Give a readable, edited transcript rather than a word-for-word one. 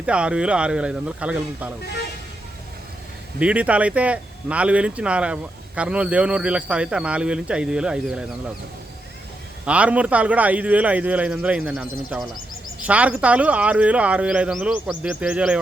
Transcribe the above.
అయితే 6,000, 6,500 కలగలుపుల తాళ అవుతుంది. డీడీ తాళ అయితే 4,000 నుంచి కర్నూలు దేవనూరు డీలక్స్ తాళ అయితే 4,000 నుంచి 5,000, 5,500 అవుతుంది. ఆర్మూర్ తాలు కూడా 5,000, 5,500 అయిందండి, అంతమించి అవ్వాల. షార్క్ తాలు 6,000, 6,500 కొద్దిగా తేజాలు.